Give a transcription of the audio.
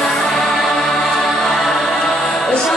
我。